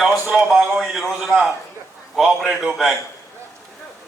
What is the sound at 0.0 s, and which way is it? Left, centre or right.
A man's voice, centre.